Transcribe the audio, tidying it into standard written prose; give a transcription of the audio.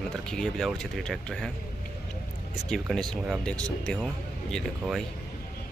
रखी गई है, विदाउट छतरी ट्रैक्टर है। इसकी भी कंडीशन वगैरह आप देख सकते हो। ये देखो भाई।